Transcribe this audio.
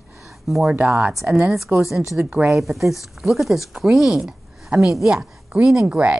More dots. And then it goes into the gray, but this, look at this green. I mean, yeah, green and gray.